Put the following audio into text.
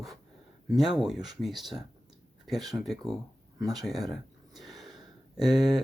Miało już miejsce w pierwszym wieku naszej ery.